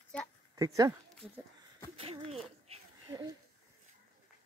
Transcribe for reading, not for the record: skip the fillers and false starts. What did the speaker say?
ठिक छ।